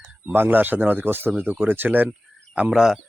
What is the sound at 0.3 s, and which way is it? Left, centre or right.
Speech, right.